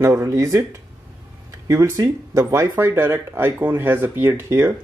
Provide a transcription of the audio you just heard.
Now release it. You will see the Wi-Fi Direct icon has appeared here.